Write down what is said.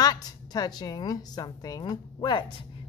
Not touching something wet.